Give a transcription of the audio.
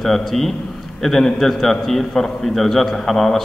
T. إذا ال delta T الفرق في درجات الحرارة.